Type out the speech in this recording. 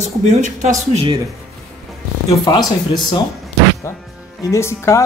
Descobrir onde está a sujeira. Eu faço a impressão, tá? E nesse caso